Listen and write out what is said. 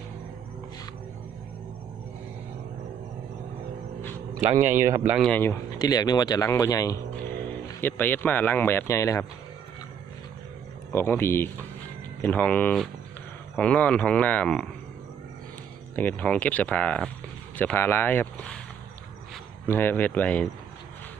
หลังใหญ่อยู่ครับหลังใหญ่อยู่ที่แรกนึกว่าจะหลังบ่ใหญ่ เฮ็ดไปเฮ็ดมาหลังแบบใหญ่เลยครับ ออกมาพีอีก เป็นห้อง ห้องนอนห้องน้ำ เป็นห้องเก็บเสื้อผ้าครับเสื้อผ้าหลายครับ เฮ็ดไว้